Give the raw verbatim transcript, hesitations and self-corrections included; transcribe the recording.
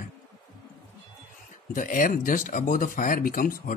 The air just above the fire becomes hot.